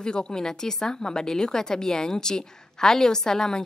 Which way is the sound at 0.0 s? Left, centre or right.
Left.